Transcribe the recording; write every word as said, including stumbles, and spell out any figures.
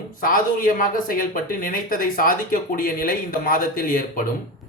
சாதுரியமாக செயல்பட்டு நினைத்ததை சாதிக்கக்கூடிய நிலை இந்த மாதத்தில் ஏற்படும்.